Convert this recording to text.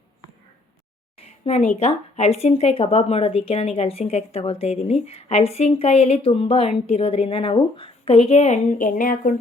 ನಾನೀಗ ಹಳಸಿನ್ಕಾಯಿ ಕಬಾಬ್ ಮಾಡೋದಕ್ಕೆ ನಾನೀಗ ಹಳಸಿನ್ಕಾಯಿ ತಗೊಳ್ತಾ ಇದ್ದೀನಿ. ಹಳಸಿನ್ಕಾಯಲ್ಲಿ ತುಂಬ ಅಂಟಿರೋದ್ರಿಂದ ನಾವು ಕೈಗೆ ಎಣ್ಣೆ ಹಾಕ್ಕೊಂಡು.